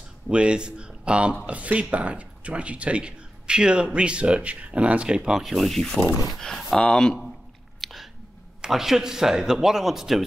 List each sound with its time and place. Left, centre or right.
0.3 s speech: centre
7.8 s a sound: centre
8.5 s speech: centre